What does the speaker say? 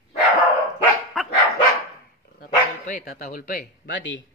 Tatahol pa eh, tatahol pa eh. Buddy.